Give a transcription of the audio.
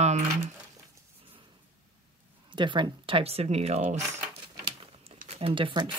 Different types of needles and different